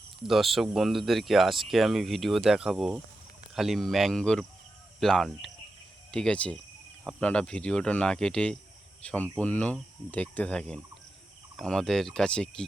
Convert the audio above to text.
দর্শক বন্ধুদেরকে আজকে আমি ভিডিও দেখাবো খালি ম্যাঙ্গোর প্লান্ট, ঠিক আছে? আপনারা ভিডিওটা না কেটে সম্পূর্ণ দেখতে থাকেন। আমাদের কাছে কি।